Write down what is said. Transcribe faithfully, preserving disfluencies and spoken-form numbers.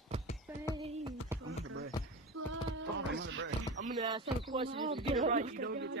I'm out of breath. I'm out of breath. I'm gonna ask you a question. If you get it right, you don't get to.